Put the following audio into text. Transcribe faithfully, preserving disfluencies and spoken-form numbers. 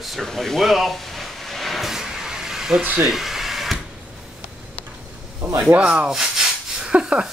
Certainly will. Let's see. Oh my gosh. Wow.